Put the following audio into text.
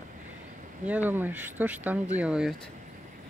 Я думаю, что ж там делают?